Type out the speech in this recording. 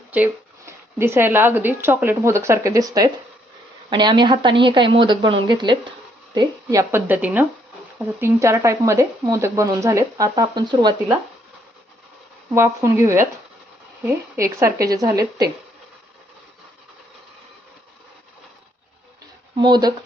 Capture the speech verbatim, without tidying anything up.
जे दिसायला अगदी चॉकलेट मोदक सारखे दिसत आहेत. आणि आम्ही हाताने हे काही मोदक बनवून घेतलेत ते या पद्धतीनं असं तीन चार टाईपमध्ये मोदक बनवून झालेत. आता आपण सुरुवातीला वाफवून घेऊयात हे एकसारखे जे झालेत ते मोदक.